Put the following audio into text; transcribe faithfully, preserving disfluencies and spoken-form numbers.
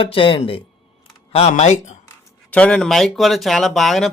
చేయండి. మైక్ చూడండి, మైక్ కూడా చాలా బాగానే.